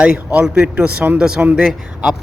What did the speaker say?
তাই অল্প একটু ছন্দে ছন্দে।